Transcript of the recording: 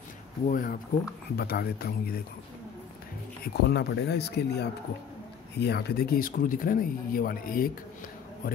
वो मैं आपको बता देता हूँ। ये देखो, ये खोलना पड़ेगा इसके लिए आपको। ये यहाँ पे देखिए स्क्रू दिख रहे हैं ना, ये वाले एक और।